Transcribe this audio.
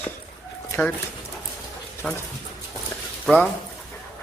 Cape, brown.